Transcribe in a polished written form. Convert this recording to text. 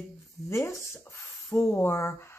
This for